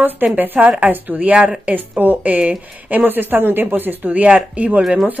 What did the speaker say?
De empezar a estudiar o hemos estado un tiempo sin estudiar y volvemos.